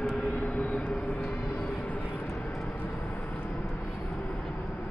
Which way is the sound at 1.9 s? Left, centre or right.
Left.